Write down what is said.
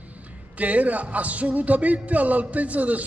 Che era assolutamente all'altezza del